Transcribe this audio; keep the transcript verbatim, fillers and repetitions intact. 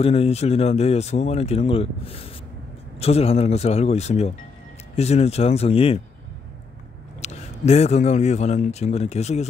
우리는 인슐린이나 뇌의 수많은 기능을 조절한다는 것을 알고 있으며 인슐린 저항성이 뇌 건강을 위협하는 증거는 계속해서.